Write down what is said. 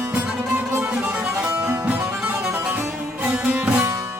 (no speech)